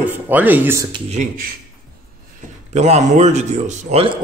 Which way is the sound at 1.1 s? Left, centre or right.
Right.